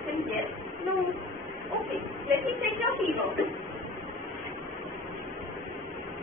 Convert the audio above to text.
Yes, no. Okay, let me check your fever.